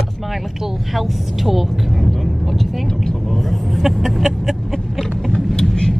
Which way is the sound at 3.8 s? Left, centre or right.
Centre.